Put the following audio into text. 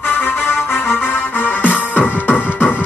(no speech)